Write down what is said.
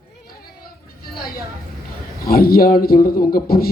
ஐயான்னு சொல்கிறது உங்கள் புருஷன்.